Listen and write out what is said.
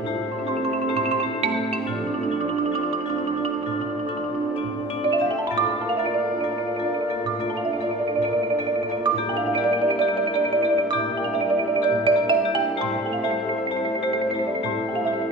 (no speech)